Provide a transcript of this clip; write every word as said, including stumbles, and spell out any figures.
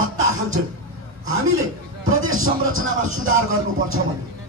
भत्ता खान्छन्। हामीले प्रदेश संरचनामा सुधार गर्नुपर्छ भन्ने।